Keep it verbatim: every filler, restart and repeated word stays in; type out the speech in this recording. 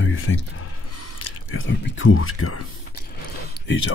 You think, yeah, that would be cool to go eat.